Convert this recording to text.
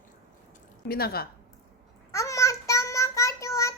미나가. 엄마 또 먹어줘.